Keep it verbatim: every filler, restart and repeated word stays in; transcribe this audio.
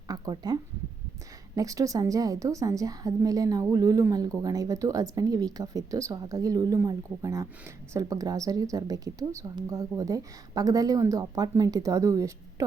ಹಾಕ್ಕೊಟ್ಟೆ. Next ಸಂಜೆ ಆಯಿತು. ಸಂಜೆ ಆದಮೇಲೆ ನಾವು ಲೂಲು ಮಾಲ್ಗೆ ಹೋಗೋಣ. ಇವತ್ತು ಹಸ್ಬೆಂಡ್ಗೆ ವೀಕ್ ಆಫ್ ಇತ್ತು. ಸೊ ಹಾಗಾಗಿ ಲೂಲು ಮಾಲ್ಗೆ ಹೋಗೋಣ, ಸ್ವಲ್ಪ ಗ್ರಾಸರಿ ತರಬೇಕಿತ್ತು. ಸೊ ಹಂಗಾಗಿ ಹೋದೆ. ಪಕ್ಕದಲ್ಲೇ ಒಂದು ಅಪಾರ್ಟ್ಮೆಂಟ್ ಇತ್ತು, ಅದು ಎಷ್ಟು.